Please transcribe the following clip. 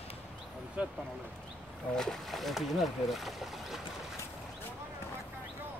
Har du sett honom? Ja, det är finare ser du.